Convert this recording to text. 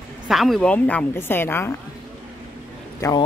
64 đồng cái xe đó. Trời.